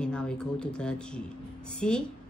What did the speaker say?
Now we go to the G. C.